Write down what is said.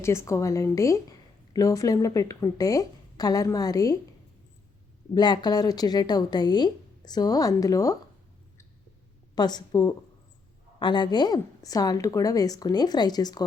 చేసుకోవాలండి. లో ఫ్లేమ్లో పెట్టుకుంటే కలర్ మారి బ్లాక్ కలర్ వచ్చేటట్టు అవుతాయి. సో అందులో పసుపు అలాగే సాల్ట్ కూడా వేసుకుని ఫ్రై చేసుకోవాలి.